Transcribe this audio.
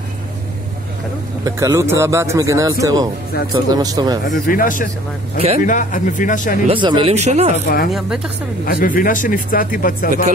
בקלות רבה את מגנה על טרור. זה מה שאת אומרת. את מבינה כן? את מבינה שאני לא, זה המילים שלך. אני בטח זה המילים את מבינה שנפצעתי בצבא.